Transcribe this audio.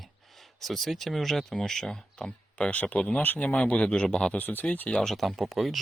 Суцвіттями вже, тому що там перше плодоношення має бути, дуже багато суцвіть, я вже там попроріджував.